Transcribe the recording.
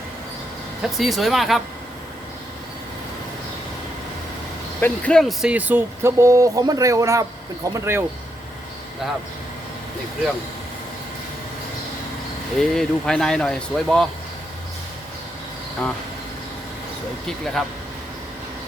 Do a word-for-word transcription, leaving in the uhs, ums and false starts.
แชสซีสวยมากครับ เป็นเครื่องสี่สูบเทอร์โบของมันเร็วนะครับ เป็นของมันเร็ว นะครับ นี่เครื่อง เอ๊ะดูภายในหน่อย สวยบอ อ่ะ สวยกิ๊กเลยครับ